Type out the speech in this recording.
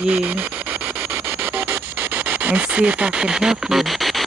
You and see if I can help you.